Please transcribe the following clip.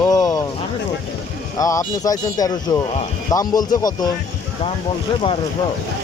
ও, আপনি চাইছেন 1300, দাম বলছে কত? দাম বলছে 1200।